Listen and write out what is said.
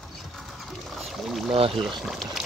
بسم اللہ الرحمن۔